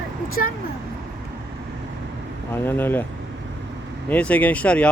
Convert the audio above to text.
Uçan mı? Aynen öyle. Neyse gençler ya.